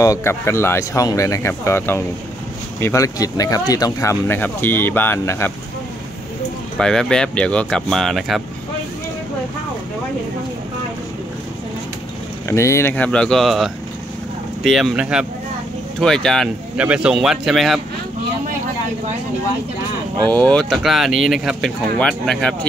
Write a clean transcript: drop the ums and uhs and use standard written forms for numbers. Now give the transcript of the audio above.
ก็กลับกันหลายช่องเลยนะครับ ก็ต้อง มีภารกิจนะครับที่ต้องทำนะครับที่บ้านนะครับ ไปแวบๆเดี๋ยวก็กลับมานะครับ ไม่เคยเข้าแต่ว่าเห็นเขามีป้าย อันนี้นะครับเราก็ เตรียมนะครับ ถ้วยจานจะไปส่งวัดใช่ไหมครับ โอ้ตะกร้านี้นะครับเป็นของวัดนะครับที่